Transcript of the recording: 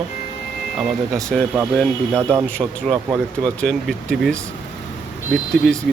আমাদের কাছে পাবেন বিনাদান 17। আপনারা দেখতে পাচ্ছেন বৃত্তি বীজ।